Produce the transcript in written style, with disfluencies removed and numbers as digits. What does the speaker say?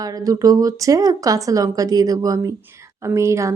আর দুটো হচ্ছে কাঁচা লঙ্কা দিয়ে দেবো আমি।